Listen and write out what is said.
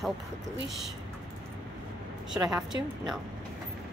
Help with the leash. Should I have to? No.